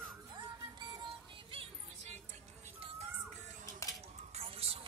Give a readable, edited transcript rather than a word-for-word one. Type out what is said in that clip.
Love and baby, take me to the sky.